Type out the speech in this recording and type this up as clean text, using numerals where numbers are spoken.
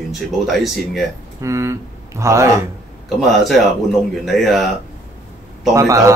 完全冇底線嘅。係嘛？咁啊，即係玩弄完你啊，當你拜拜啦。